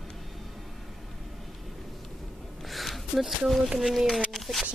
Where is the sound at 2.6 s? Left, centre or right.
Centre.